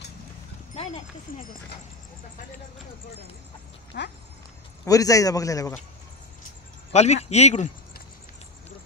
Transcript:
नाही नाही, तसं नाही बसत. वरी जायला बघलेला बघा. वाल्मिक, ये इकडून.